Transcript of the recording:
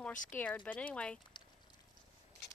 More scared, but anyway.